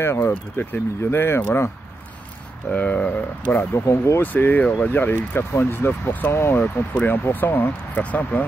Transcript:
peut-être les millionnaires, voilà. Voilà, donc en gros, c'est, on va dire, les 99% contre les 1%, hein, pour faire simple. Hein.